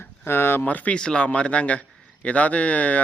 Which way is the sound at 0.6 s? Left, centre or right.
Left.